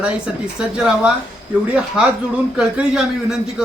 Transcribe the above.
लढाईसाठी सज्ज राहावा एवढी हात जोडून कळकळीची आम्ही विनंती करतो.